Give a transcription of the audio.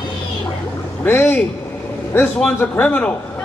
Me? This one's a criminal.